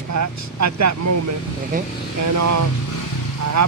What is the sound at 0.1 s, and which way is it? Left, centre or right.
Speech, right.